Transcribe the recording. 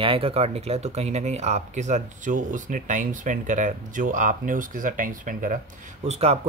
न्याय का कार्ड निकला है तो कहीं ना कहीं आपके साथ जो उसने टाइम स्पेंड करा है, जो आपने उसके साथ टाइम स्पेंड करा, उसका आपको।